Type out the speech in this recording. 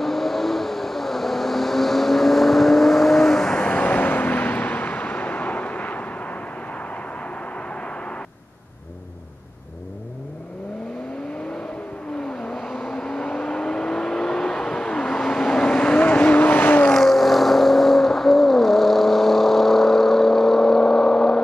(no speech)